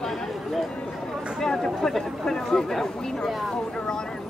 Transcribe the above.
You have to put a little bit of wiener odor on her.